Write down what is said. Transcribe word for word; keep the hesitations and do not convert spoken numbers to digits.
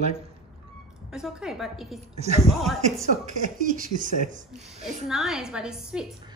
Like It's okay, but if it's a lot, It's okay, she says. It's nice, but it's sweet.